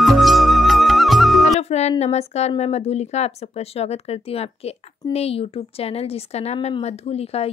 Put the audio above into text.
Hello friend, नमस्कार। मैं मधुलिका आप सबका स्वागत करती हूँ आपके अपने यूट्यूब चैनल जिसका नाम है मधुलिका।